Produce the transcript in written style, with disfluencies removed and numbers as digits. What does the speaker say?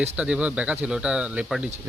লেজটা যেভাবে বেঁকা ছিল ওটা লেপার্ডই ছিল।